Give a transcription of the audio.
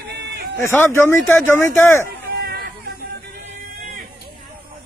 এসব জমিতে জমিতে।